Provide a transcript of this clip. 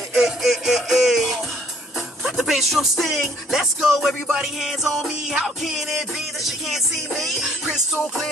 Let the bass drum sting. Let's go, everybody, hands on me. How can it be that you can't see me? Crystal clear.